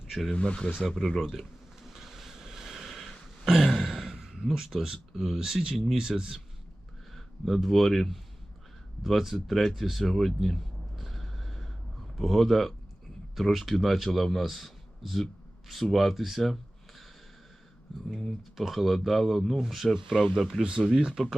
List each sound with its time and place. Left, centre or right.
0.3 s speech: left
0.8 s a sound: centre
5.9 s speech: centre
7.4 s a man's voice: centre
10.0 s a man's voice: centre
10.9 s gasp: centre
12.1 s a man's voice: centre
18.5 s a man's voice: centre
19.5 s speech: centre
20.6 s speech: right